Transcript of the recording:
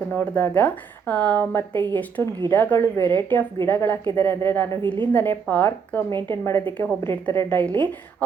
ನೋಡಿದಾಗ. ಮತ್ತು ಎಷ್ಟೊಂದು ಗಿಡಗಳು, ವೆರೈಟಿ ಆಫ್ ಗಿಡಗಳು ಹಾಕಿದ್ದಾರೆ ಅಂದರೆ, ನಾನು ಇಲ್ಲಿಂದನೇ ಪಾರ್ಕ್ ಮೇಂಟೈನ್ ಮಾಡೋದಕ್ಕೆ ಒಬ್ರು ಇರ್ತಾರೆ ಡೈಲಿ.